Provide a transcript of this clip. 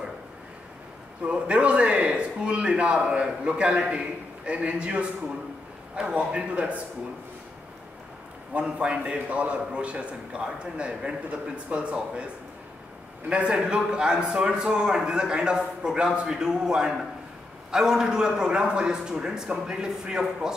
So there was a school in our locality, an NGO school. I walked into that school one fine day with all our brochures and cards, and I went to the principal's office and I said, look, I'm so and so, and these are kind of programs we do, and I want to do a program for your students completely free of cost.